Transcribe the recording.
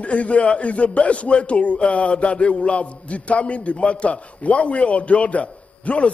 Is the best way to that they will have determined the matter one way or the other. Do you understand?